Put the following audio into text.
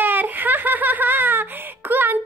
Quanto